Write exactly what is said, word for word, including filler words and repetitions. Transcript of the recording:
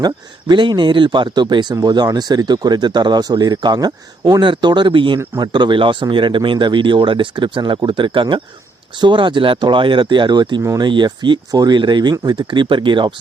விலை நேரில் பார்த்து பேசும்போது அனுசரித்து குறைத்து தரதா சொல்லியிருக்காங்க. ஓனர் தொடர்பு எண் மற்றும் விலாசம் இரண்டுமே இந்த வீடியோவோட டிஸ்கிரிப்ஷனில் கொடுத்துருக்காங்க. சுவராஜில் தொள்ளாயிரத்தி அறுபத்தி மூணு F E four wheel driving with creeper gear option.